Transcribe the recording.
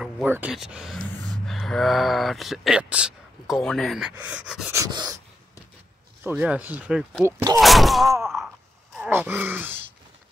Work it. That's it. I'm going in. So yeah, this is very cool.